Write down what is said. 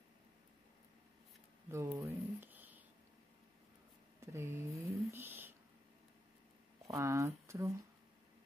2, 3, 4.